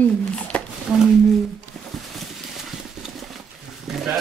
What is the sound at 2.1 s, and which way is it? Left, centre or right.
Horse, centre.